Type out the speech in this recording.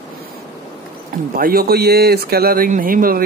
भाइयों को ये स्केलर रिंग नहीं मिल रही।